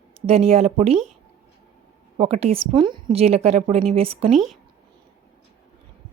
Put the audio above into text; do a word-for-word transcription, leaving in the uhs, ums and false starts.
ధనియాల పొడి, ఒక టీ స్పూన్ జీలకర్ర పొడిని వేసుకొని.